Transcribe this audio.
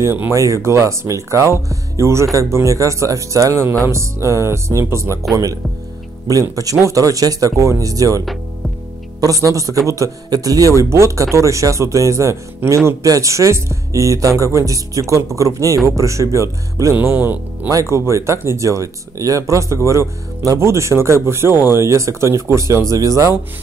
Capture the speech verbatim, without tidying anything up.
Моих глаз мелькал, и уже, как бы, мне кажется, официально нам с, э, с ним познакомили. Блин, почему второй части такого не сделали? Просто-напросто как будто это левый бот, который сейчас, вот, я не знаю, минут пять-шесть, и там какой-нибудь десептикон покрупнее его пришибет. Блин, ну, Майкл Бэй, так не делается. Я просто говорю на будущее, ну, как бы все, если кто не в курсе, он завязал.